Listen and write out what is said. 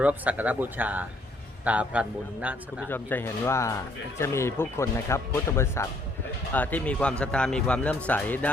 รพสักการะบูชา ตาพรานบุญนะคุณผู้ชมจะเห็นว่าจะมีผู้คนนะครับพุทธบริษัท ที่มีความศรัทธามีความเลื่อมใสได้